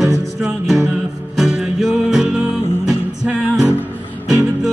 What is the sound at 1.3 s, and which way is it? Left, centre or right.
Music, centre.